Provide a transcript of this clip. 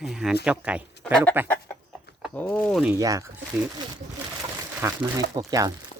ให้อาหารเจ้าไก่ ไปลูกไป โอ้ นี่ย่าเขาซื้อผักมาให้พวกเจ้า